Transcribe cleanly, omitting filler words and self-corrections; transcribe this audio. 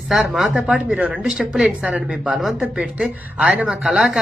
Sir మాతో పాటు మీరు రెండు స్టెప్పులు ఏంటి సార్ అని మేము బలవంతం పెడితే ఆయన మా కళాకారు.